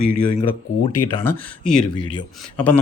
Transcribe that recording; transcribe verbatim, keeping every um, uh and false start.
വീഡിയോയും കൂടെ കൂട്ടിയിട്ടാണ് ഈ ഒരു വീഡിയോ. അപ്പം.